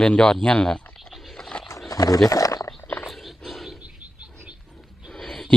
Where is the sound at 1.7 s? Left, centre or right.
Left.